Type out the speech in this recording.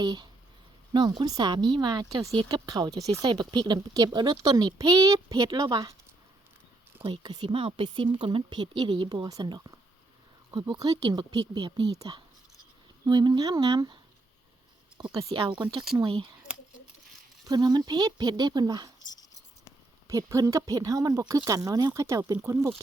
น้องคุณสามีว่าเจ้าสิเฮ็ดกับข้าว เจ้าสิใส่บักพริกนั่นไปเก็บเอาเด้อ ต้นนี้เผ็ดเผ็ด ลาวว่า ข้อยก็สิมาเอาไปซิมก่อน มันเผ็ดอีหลีบ่ซั้นดอก ข้อยบ่เคยกินบักพริกแบบนี้จ้ะ หน่วยมันงามงาม ข้อยก็สิเอาก่อนจักหน่วย เพิ่นว่ามันเผ็ดเผ็ดเด้ เพิ่นว่า เผ็ดเพิ่นกับเผ็ดเฮามันบ่คือกันเนาะ แนวเขาเจ้าเป็นคนบ่